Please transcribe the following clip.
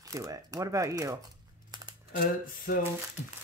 to it. What about you? So.